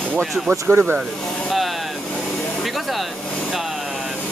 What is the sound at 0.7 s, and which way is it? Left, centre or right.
Speech, right.